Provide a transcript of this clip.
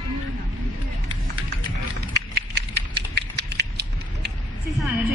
接下来的这。